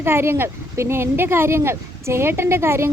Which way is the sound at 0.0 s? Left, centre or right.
Right.